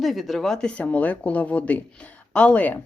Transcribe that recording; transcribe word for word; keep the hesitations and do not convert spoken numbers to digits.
Відриватися молекула води. Але